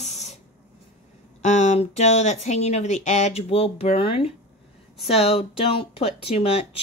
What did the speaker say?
Dough that's hanging over the edge will burn, so don't put too much.